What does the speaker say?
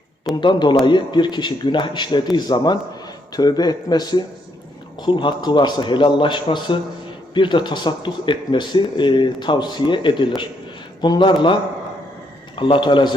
Bundan dolayı bir kişi günah işlediği zaman tövbe etmesi, kul hakkı varsa helallaşması, bir de tasadduk etmesi tavsiye edilir. Bunlarla Allah Teala.